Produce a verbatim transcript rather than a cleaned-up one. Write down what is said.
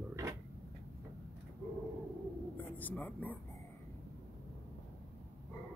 That is not normal.